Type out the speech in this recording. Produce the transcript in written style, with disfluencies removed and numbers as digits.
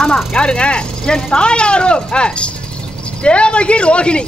ஆமா. யாருங்க? என் தாயாரோ தேவகி ரோகிணி.